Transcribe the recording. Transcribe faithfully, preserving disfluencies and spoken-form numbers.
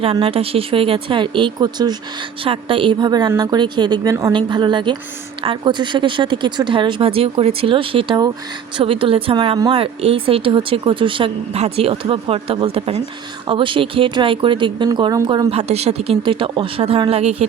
রান্নাটা শেষ হয়ে গেছে। আর এই কচুর শাকটা এইভাবে রান্না করে খেয়ে দেখবেন অনেক ভালো লাগে। আর কচুর শাকের সাথে কিছু ঢ্যাঁড়স ভাজিও করেছিল, সেটাও ছবি তুলেছে আমার আম্মু। আর এই সাইডে হচ্ছে কচুর শাক ভাজি অথবা ভর্তা বলতে পারেন। অবশ্যই খেয়ে ট্রাই করে দেখবেন, গরম গরম ভাতের সাথে কিন্তু এটা অসাধারণ লাগে খেতে।